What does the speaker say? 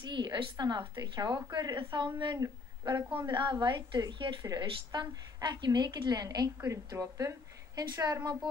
Í austanátt hjá okkur þá mun verða komið að vætu hér fyrir austan, ekki mikilli en einhverjum dropum. Hins vegar má búast.